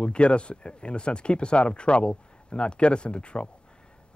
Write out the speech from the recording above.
Will get us, in a sense, keep us out of trouble and not get us into trouble.